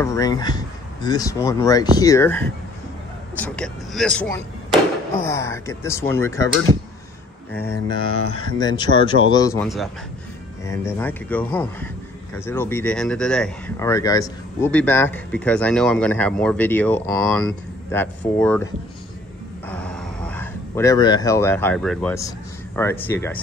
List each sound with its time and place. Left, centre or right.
0.0 s speech: centre
7.5 s speech: centre
19.7 s speech: centre